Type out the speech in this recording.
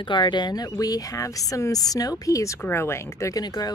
Garden, we have some snow peas growing. They're going to grow